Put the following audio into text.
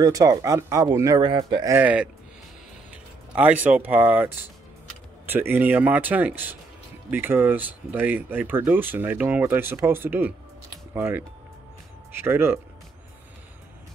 Real talk, I will never have to add isopods to any of my tanks because they producing, they doing what they supposed to do. Like, straight up.